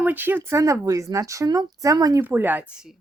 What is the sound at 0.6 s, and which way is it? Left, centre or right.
Speech, right.